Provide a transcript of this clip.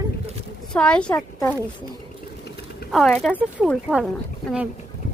6-7টা হয়েছে। ও, এটা হচ্ছে ফুল, ফল না, মানে।